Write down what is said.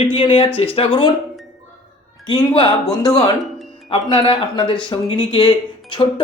মিটিয়ে নেওয়ার চেষ্টা করুন। কিংবা বন্ধুগণ, আপনারা আপনাদের সঙ্গিনীকে ছোট্ট